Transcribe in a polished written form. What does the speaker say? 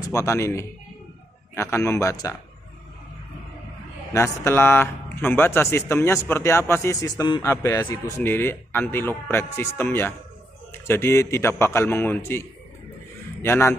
Kecepatan ini akan membaca. Nah, setelah membaca sistemnya seperti apa sih sistem ABS itu sendiri, anti lock brake system ya. Jadi tidak bakal mengunci ya. Nanti.